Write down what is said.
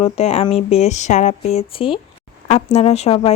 আমি বেশ সাড়া পেয়েছি। আপনারা সবাই।